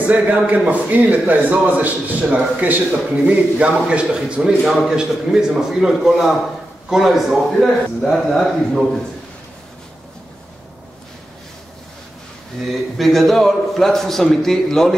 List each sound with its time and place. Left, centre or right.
0.0 s a man's voice: centre
12.9 s a man's voice: centre